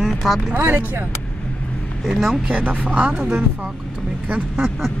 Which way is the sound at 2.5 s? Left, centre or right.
Right.